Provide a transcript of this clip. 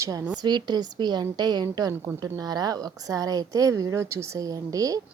Sweet recipe అంటే ఏంటో అనుకుంటున్నారా? ఒకసారి అయితే వీడియో చూసేయండి.